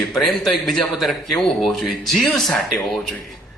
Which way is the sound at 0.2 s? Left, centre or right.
Centre.